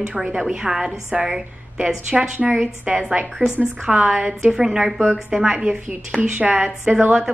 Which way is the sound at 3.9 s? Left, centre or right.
Right.